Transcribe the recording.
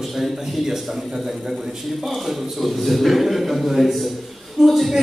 Что Ахиллес там никогда не догонит черепаху, это все вот из этой оперы, как говорится. Ну вот теперь.